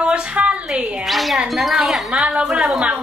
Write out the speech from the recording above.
โลชั่นอะไรอย่างเงี้ย ขยันนะเรา ขยันมากแล้วเวลามา